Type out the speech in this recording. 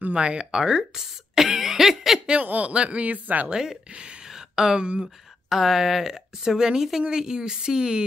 my art. It won't let me sell it. So anything that you see